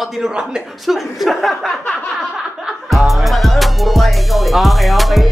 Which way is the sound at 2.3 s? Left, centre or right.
Centre.